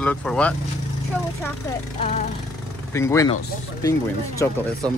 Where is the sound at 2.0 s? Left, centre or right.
Centre.